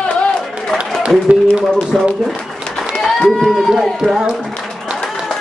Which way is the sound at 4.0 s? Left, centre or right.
Centre.